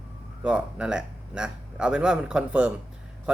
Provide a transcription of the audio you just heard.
ก็นั่นแหละนะเอาเป็นว่ามัน confirm.